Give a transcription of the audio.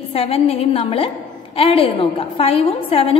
സെവനെയും നമ്മൾ ആഡ് ചെയ്ത് നോക്കുക. ഫൈവും സെവനും.